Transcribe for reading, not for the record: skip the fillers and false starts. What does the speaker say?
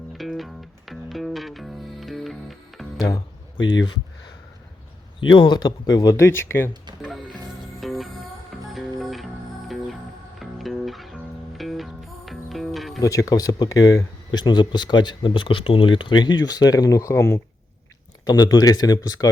Я поїв йогурта, попив водички. Дочекався, поки почну запускати на безкоштовну літургію всередину храму, там, де туристів не пускають.